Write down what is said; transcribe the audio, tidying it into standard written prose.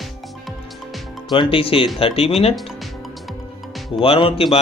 20 से 30 minute. Warm up के बाद।